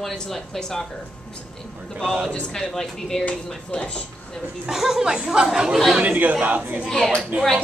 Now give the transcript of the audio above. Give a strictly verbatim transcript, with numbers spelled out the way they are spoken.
Wanted to like play soccer or something. The ball would just kind of like be buried in my flesh. That would be Oh my god. Or if you need to go to the bathroom because you have like no Yeah, or I.